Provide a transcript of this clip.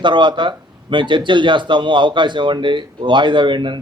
తర్వాత మేము చర్చలు చేస్తాము, అవకాశం ఇవ్వండి, వాయిదా వేయండి అని.